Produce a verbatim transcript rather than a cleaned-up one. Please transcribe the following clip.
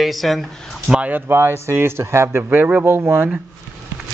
Jason, my advice is to have the variable one.